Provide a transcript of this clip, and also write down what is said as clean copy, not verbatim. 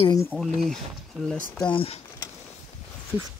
Leaving only less than 50.